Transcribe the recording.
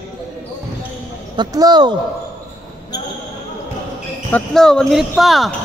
Tatlo. Tatlo, 1 minute pa.